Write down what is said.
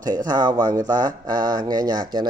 Thể thao và người ta nghe nhạc cho.